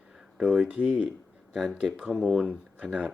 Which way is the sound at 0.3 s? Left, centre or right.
Centre.